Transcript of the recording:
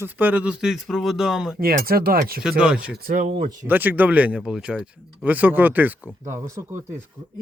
Спереду стоїть з проводами. Ні, це датчик. Це датчик. Це очі. Датчик давлення, виходить. Високого тиску. Да, високого тиску.